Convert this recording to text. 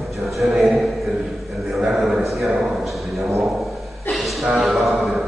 Giorgione, el Leonardo veneciano, como se le llamó, está debajo del